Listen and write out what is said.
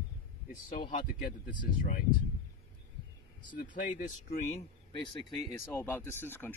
It's so hard to get the distance right. So to play this green, basically it's all about distance control.